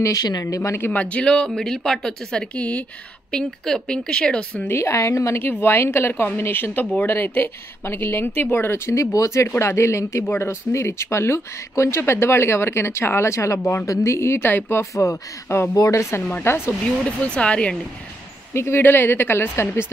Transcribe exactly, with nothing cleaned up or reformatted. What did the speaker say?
Combination అండి. మనకి మధ్యలో మిడిల్ పార్ట్ వచ్చేసరికి pink pink shade వస్తుంది. అండ్ మనకి వైన్ కలర్ కాంబినేషన్తో బోర్డర్ అయితే మనకి లెంగ్తీ బోర్డర్ వచ్చింది. బోత్ సైడ్ కూడా అదే లెంగ్తీ బోర్డర్ వస్తుంది. రిచ్ పళ్ళు, కొంచెం పెద్దవాళ్ళకి ఎవరికైనా చాలా చాలా బాగుంటుంది ఈ type of borders అనమాట. So beautiful sorry అండి. మీకు వీడియోలో ఏదైతే కలర్స్ కనిపిస్తున్నాయో.